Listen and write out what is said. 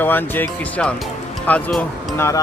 जवान जय किसान हा जो नारा.